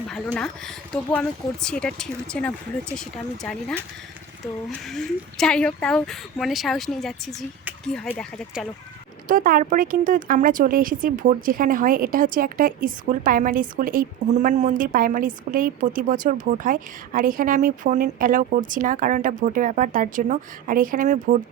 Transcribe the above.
ভালো না, তবুও আমি করছি। এটা ঠিক হচ্ছে না ভুল হচ্ছে সেটা আমি জানি না। তো যাই হোক, তাও মনে সাহস নিয়ে যাচ্ছি যে কী হয় দেখা যাক, চলো। তো তারপরে কিন্তু আমরা চলে এসেছি ভোট যেখানে হয়। এটা হচ্ছে একটা school, primary school. এই হনুমান মন্দির প্রাইমারি স্কুলেই প্রতি বছর ভোট হয়। আর এখানে আমি ফোন অ্যালাউ করছি না, কারণ এটা ভোটের ব্যাপার, তার জন্য। আর এখানে আমি ভোট।